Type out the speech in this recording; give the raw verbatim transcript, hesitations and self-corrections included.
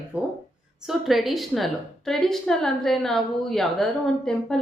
So traditional traditional ಅಂದರೆ ನಾವು ಯಾವುದಾದ್ರೂ ಒಂದು ಟೆಂಪಲ್.